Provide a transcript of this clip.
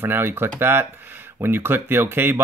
For now, you click that. When you click the OK